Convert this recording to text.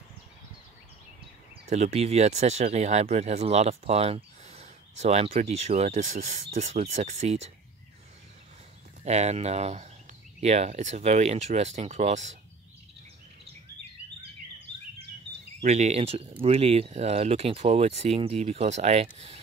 The Lobivia Zecheri hybrid has a lot of pollen, so I'm pretty sure this will succeed. And yeah, it's a very interesting cross. Really looking forward seeing the, because I